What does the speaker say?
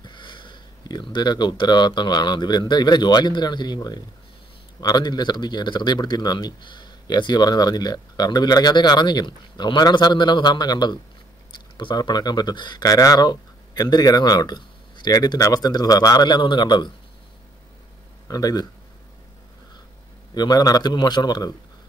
എന്തിനൊക്കെ ഉത്തരവാദിത്തങ്ങളാണ് ഇവരെന്താ, ഇവരെ ജോലി എന്തിനാണ് ശരിക്കും പറഞ്ഞത്? അറിഞ്ഞില്ല, ശ്രദ്ധിക്കുക, എന്റെ ശ്രദ്ധയപ്പെടുത്തിയിരുന്ന നന്ദി. KSEB പറഞ്ഞത് അറിഞ്ഞില്ല. Current bill അടയ്ക്കാതെയൊക്കെ അറിഞ്ഞിരിക്കുന്നു. അവന്മാരാണ് സാർ ഇന്നലെ വന്ന് സാറിനെ കണ്ടത്. ഇപ്പോൾ സാർ പിണക്കാൻ പറ്റും. കരാറോ എന്തൊരു കിഴങ്ങാവട്ടെ, സ്റ്റേഡിയത്തിന്റെ അവസ്ഥ എന്തിനാ സാർ? സാറല്ല വന്ന് കണ്ടത്. വേണ്ട, ഇത് ഇവന്മാരെ നടത്തിപ്പ് മോശമാണ് പറഞ്ഞത്.